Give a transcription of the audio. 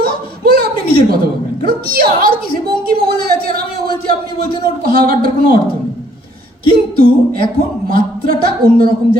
বলে আপনি নিজের কথা বলবেন, কারণ কি আর কি, সে বঙ্কিমও বলে গেছেন, আমিও বলছি, আপনি বলছেন, ওর হাহাকারটার কোনো অর্থ নেই। কিন্তু এখন মাত্রাটা অন্যরকম।